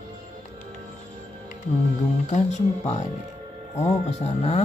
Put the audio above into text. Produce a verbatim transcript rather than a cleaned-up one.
Membingungkan sumpah ini. Oh, ke sana.